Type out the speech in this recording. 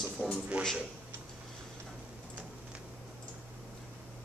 A form of worship.